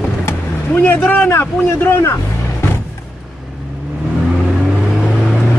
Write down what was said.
Pune drona, pune drona!